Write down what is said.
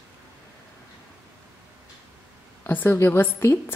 असं व्यवस्थित.